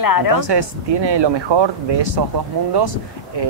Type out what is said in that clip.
Entonces tiene lo mejor de esos dos mundos.